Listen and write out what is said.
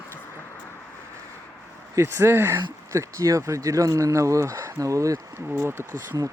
І це такі определенні навели було таку смуту.